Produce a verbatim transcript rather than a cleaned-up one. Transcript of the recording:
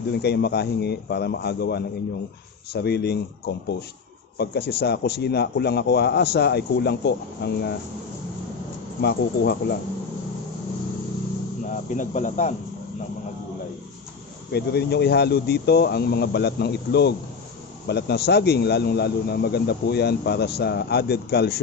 Rin kayo makahingi para makagawa ng inyong sariling compost. Pag kasi sa kusina ko lang ako aasa ay kulang po ang uh, makukuha ko lang na pinagbalatan ng mga gulay. Pwede rin nyo ihalo dito ang mga balat ng itlog, balat ng saging, lalong-lalo na maganda po yan para sa added calcium.